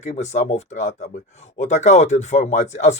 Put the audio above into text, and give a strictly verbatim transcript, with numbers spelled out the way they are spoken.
Такими само втратами. Отака от інформація. А.